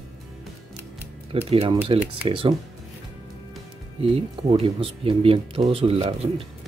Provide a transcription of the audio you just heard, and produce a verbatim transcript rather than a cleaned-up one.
Retiramos el exceso y cubrimos bien bien todos sus lados. Miren.